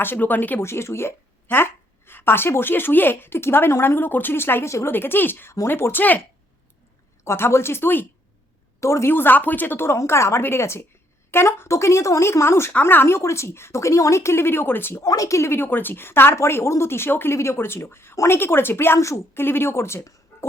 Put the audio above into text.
পাশে গ্লুকন-ডিকে বসিয়ে শুইয়ে, হ্যাঁ, পাশে বসিয়ে শুয়ে তুই কীভাবে নোংরামিগুলো করছিলিস লাইভে, সেগুলো দেখেছিস? মনে পড়ছে? কথা বলছিস তুই, তোর ভিউজ আপ হয়েছে তো তোর অহংকার আবার বেড়ে গেছে কেন? তোকে নিয়ে তো অনেক মানুষ, আমিও করেছি, তোকে নিয়ে অনেক খিল্লি ভিডিও করেছি, অনেক খিল্লি ভিডিও করেছি। তারপরে অরুন্ধতী, সেও খিল্লি ভিডিও করেছিল, অনেকে করেছে, প্রিয়াংশু খিল্লি ভিডিও করছে।